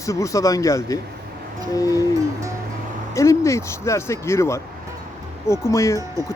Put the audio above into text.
Bursa'dan geldi. Elimde yetişti dersek yeri var. Okumayı.